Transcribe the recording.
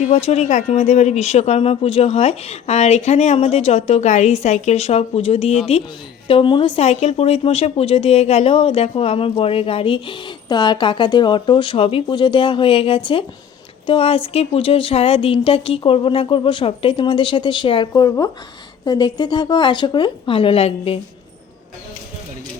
বছরই কাকিমাদের বাড়ি বিশ্বকর্মা পুজো হয়, আর এখানে আমাদের যত গাড়ি সাইকেল সব পুজো দিয়ে দিই। তো মনু সাইকেল পুরোহিত মশাই পুজো দিয়ে গেল। দেখো আমার বরের গাড়ি, তো আর কাকাদের অটো সবই পুজো দেওয়া হয়ে গেছে। তো আজকে পুজোর সারা দিনটা কি করব না করব সবটাই তোমাদের সাথে শেয়ার করব। তো দেখতে থাকো, আশা করি ভালো লাগবে।